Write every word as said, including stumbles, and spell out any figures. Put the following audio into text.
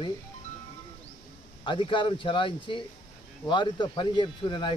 అధికారం చెలాయించి వారితో పని చేయించుకునే నాయకుడు.